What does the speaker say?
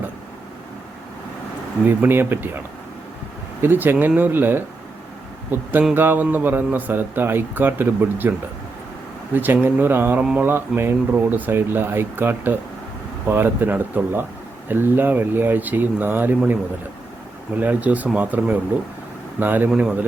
വിപണിയെ പറ്റിയാണ്. ഇത് ചെങ്ങന്നൂരിലെ പുത്തങ്കാവെന്ന് പറയുന്ന സ്ഥലത്ത് ഐക്കാട്ടൊരു ബ്രിഡ്ജുണ്ട്. ഇത് ചെങ്ങന്നൂർ ആറന്മുള മെയിൻ റോഡ് സൈഡിലെ ഐക്കാട്ട് പാലത്തിനടുത്തുള്ള എല്ലാ വെള്ളിയാഴ്ചയും 4 മണി മുതൽ, വെള്ളിയാഴ്ച ദിവസം മാത്രമേ ഉള്ളൂ, 4 മണി മുതൽ.